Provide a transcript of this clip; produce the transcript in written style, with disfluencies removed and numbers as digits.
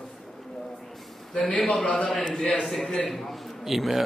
The name of Radharani, they are sacred. Имя.